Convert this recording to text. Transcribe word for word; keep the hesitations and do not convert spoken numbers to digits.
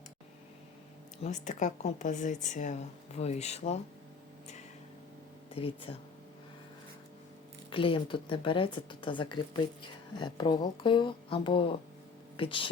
Ось така композиція вийшла. Дивіться, клеєм тут не береться, тут закріпить проволокою або підшити.